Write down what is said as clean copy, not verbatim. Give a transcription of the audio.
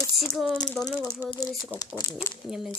지금 넣는 걸 보여드릴 수가 없거든요. 왜냐면.